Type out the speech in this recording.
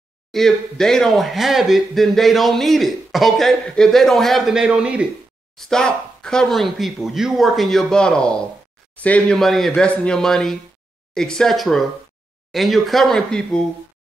If they don't have it, then they don't need it, okay? If they don't have it, then they don't need it. Stop covering people. You working your butt off, saving your money, investing your money, etc. And you're covering people.